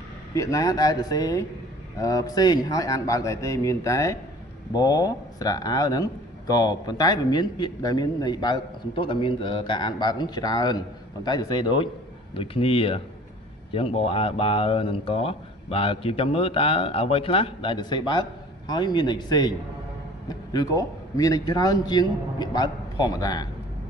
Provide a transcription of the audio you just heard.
ពាក្យណាដែលសរសេរផ្សេងហើយអានបើកដែរទេមានតែបស្រៈអើនិងកប៉ុន្តែវាមានពាក្យដែលមានន័យបើកសំទោសដែលមានការអានបើកនឹងច្រើនប៉ុន្តែសរសេរដូចគ្នាអញ្ចឹងបអើបើនិងកបើកជាចាំមើលតើអ្វីខ្លះដែលសរសេរបើកហើយមានន័យផ្សេងឬក៏មានន័យច្រើនជាងពាក្យបើកធម្មតា។